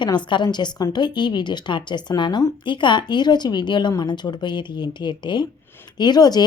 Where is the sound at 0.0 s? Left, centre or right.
Left.